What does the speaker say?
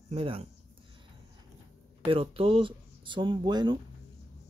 Me dan. Pero todos son buenos.